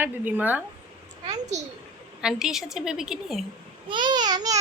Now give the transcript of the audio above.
Baby মা? Aunty. Aunty এসেছে বেবিকে নিয়ে? হ্যাঁ, আমি।